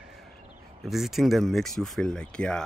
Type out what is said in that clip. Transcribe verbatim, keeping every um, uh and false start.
Visiting them makes you feel like, yeah.